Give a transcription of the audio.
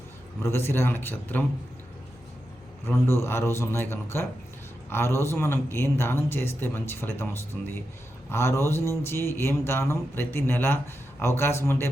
మృగశిర నక్షత్రం రెండు ఆ రోజు ఉన్నాయి కనుక ఆ రోజు మనం ఏం దానం చేస్తే మంచి ఫలితం వస్తుంది, ఆ రోజు నుంచి ఏం దానం ప్రతి నెల అవకాశం ఉంటే.